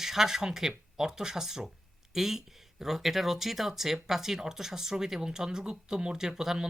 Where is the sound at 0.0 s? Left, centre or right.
Centre.